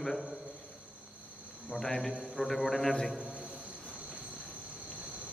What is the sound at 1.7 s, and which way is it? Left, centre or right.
A man's voice, centre.